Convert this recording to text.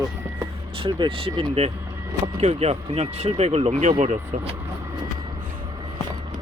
710인데 합격이야. 그냥 700을 넘겨버렸어.